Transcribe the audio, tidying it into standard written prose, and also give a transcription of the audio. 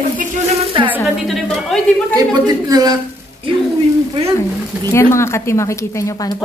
Picture naman tayo. Nandito na yung mga, oy, di ba tayo? Eh, pati na lang. Iuwi mo pa yan. Yan mga kati, makikita nyo paano.